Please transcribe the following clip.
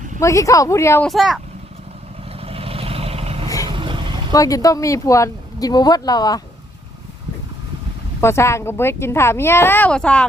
เมื่อกี้ข้าวผู้เดียวบ่แซ่บ ว่ากินต้มหมี่ผัวกินบ่เบิดเราอ่ะ พ่อช่างก็บ่เฮ็ดกินถ่าเมียแล้วพ่อช่าง